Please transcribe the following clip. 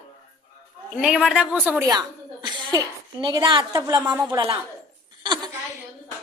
இன்னைக்கு மட்டும் தான் பூச முடியும். இன்னைக்கு தான் அத்தை புள்ள மாமா புள்ளலாம்.